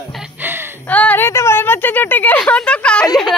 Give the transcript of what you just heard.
अरे तो भाई बच्चे जुट गए तो कहाँ जाना।